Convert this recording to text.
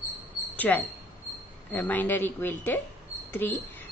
12. Remainder equal to 3.